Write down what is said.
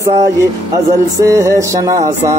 ये अज़ल से है शनासा।